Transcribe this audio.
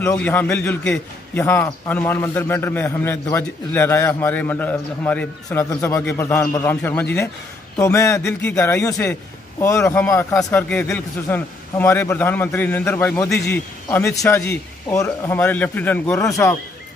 लोग यहाँ मिलजुल के यहाँ हनुमान मंदिर मेंढर में हमने ध्वज लहराया हमारे सनातन सभा के प्रधान बलराम शर्मा जी ने। तो मैं दिल की गहराइयों से और हम खास करके दिल खसूसन हमारे प्रधानमंत्री नरेंद्र भाई मोदी जी, अमित शाह जी और हमारे लेफ्टिनेंट गवर्नर साहब।